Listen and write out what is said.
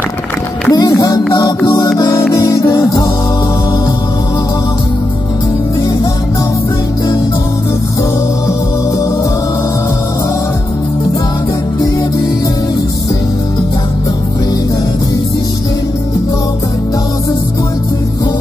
Wir haben noch Blumen in der Hand. Wir haben noch Freunde ohne Chor. Tragen die Liebe in Sinn, gebt doch Frieden unsere Stimme, glauben, dass es gut wird kommen.